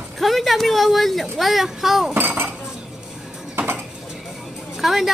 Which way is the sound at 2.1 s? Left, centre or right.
Right.